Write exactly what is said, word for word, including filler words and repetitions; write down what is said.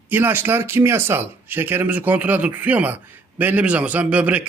İlaçlar kimyasal. Şekerimizi kontrol altında tutuyor ama belli bir zaman sonra böbrek.